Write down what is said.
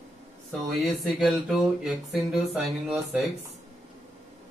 So y is equal to x into sin inverse x.